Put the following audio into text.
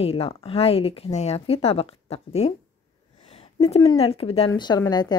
هاي لك هنايا في طبق التقديم. نتمنى الكبده المشرمله.